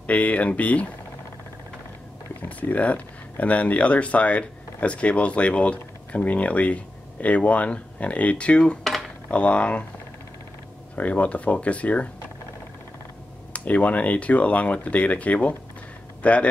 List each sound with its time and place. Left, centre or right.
0.0 s speech: left
2.4 s speech: left
11.0 s speech: left
13.5 s speech: left